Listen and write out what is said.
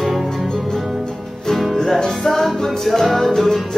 และสักวันเธอต้อง